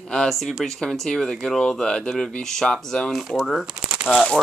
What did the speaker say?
CB Breach coming to you with a good old WWE Shop Zone order.